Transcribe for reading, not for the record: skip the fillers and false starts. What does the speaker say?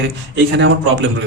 এইখানে আমার প্রবলেম রয়েছে।